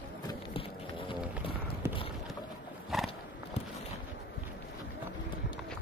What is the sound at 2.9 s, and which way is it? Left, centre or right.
Horse, centre.